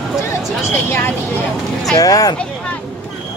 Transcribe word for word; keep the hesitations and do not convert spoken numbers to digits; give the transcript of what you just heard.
这个精神压力。钱。